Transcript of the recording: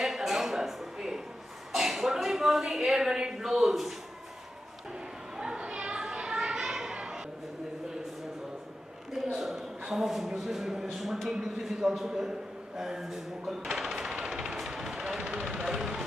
Around us, okay. What do we call the air when it blows? Musical instruments also. Some of the music, instrumental music is also there, and the vocal.